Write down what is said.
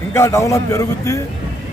ఇంకా డెవలప్ జరుగుద్ది.